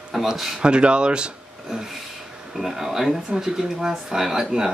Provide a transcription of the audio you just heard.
How much? $100. No, I mean, that's how much you gave me last time. No.